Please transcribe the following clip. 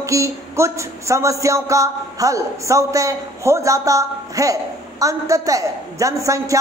की कुछ समस्याओं का हल स्वतः हो जाता है। अंततः जनसंख्या।